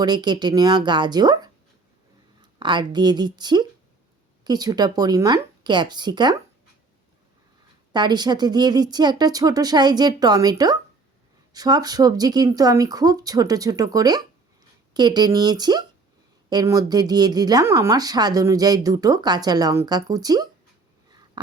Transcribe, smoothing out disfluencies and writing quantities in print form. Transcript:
করে কেটে নেওয়া গাজর, আর দিয়ে দিচ্ছি কিছুটা পরিমাণ ক্যাপসিকাম। তারই সাথে দিয়ে দিচ্ছি একটা ছোট সাইজের টমেটো। সব সবজি কিন্তু আমি খুব ছোট ছোট করে কেটে নিয়েছি। এর মধ্যে দিয়ে দিলাম আমার স্বাদ অনুযায়ী দুটো কাঁচা লঙ্কা কুচি।